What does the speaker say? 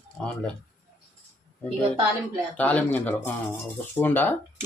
అవునులే. ఇగో తాలింపులు. తాలింపు గింజలు ఒక స్పూన్డా?